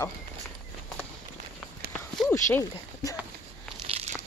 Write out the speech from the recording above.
Ooh, shade.